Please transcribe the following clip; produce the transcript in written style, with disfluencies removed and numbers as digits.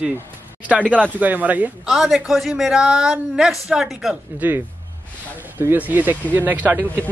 जी। Next article आ चुका है हमारा ये। आ देखो जी मेरा नेक्स्ट आर्टिकल। जी। तो ये चेक कीजिए नेक्स्ट आर्टिकल।